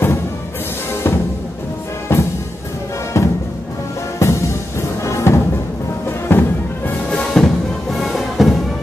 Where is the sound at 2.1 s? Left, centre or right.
Left.